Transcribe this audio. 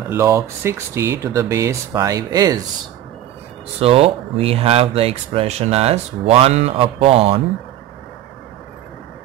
Log 60 to the base 5 is. So we have the expression as 1 upon